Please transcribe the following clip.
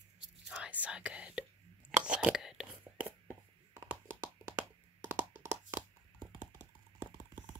Oh, it's so good. So good.